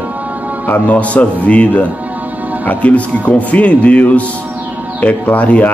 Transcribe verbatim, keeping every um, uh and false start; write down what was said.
a nossa vida. Aqueles que confiam em Deus é clareado.